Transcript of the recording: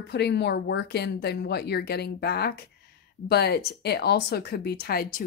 Putting more work in than what you're getting back, but it also could be tied to